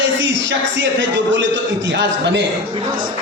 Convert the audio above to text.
ऐसी शख्सियत है जो बोले तो इतिहास बने।